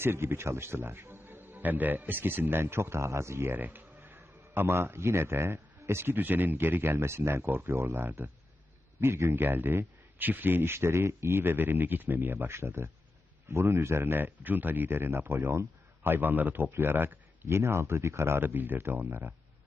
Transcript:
Esir gibi çalıştılar. Hem de eskisinden çok daha az yiyerek. Ama yine de eski düzenin geri gelmesinden korkuyorlardı. Bir gün geldi, çiftliğin işleri iyi ve verimli gitmemeye başladı. Bunun üzerine junta lideri Napolyon, hayvanları toplayarak yeni aldığı bir kararı bildirdi onlara.